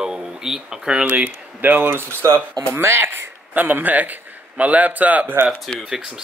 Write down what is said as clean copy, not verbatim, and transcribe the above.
Eat. I'm currently downloading some stuff on my Mac. Not my Mac. My laptop. I have to fix some